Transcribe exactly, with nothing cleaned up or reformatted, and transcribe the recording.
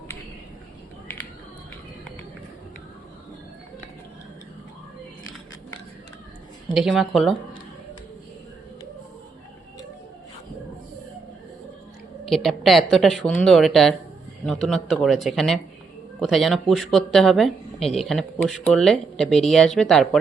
দেখি মা, খোলো। গেটআপটা এতটা সুন্দর, এটার নতুনত্ব করেছে। এখানে কোথায় যেন পুশ করতে হবে, এই যে এখানে পুশ করলে এটা বেরিয়ে আসবে, তারপরে।